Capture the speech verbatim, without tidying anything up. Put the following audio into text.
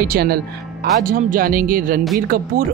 Channel. आज हम जानेंगे रणबीर कपूर।